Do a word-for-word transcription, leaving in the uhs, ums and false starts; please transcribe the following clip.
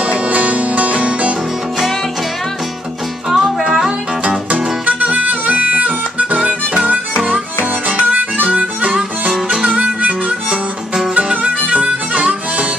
Yeah, yeah, all right.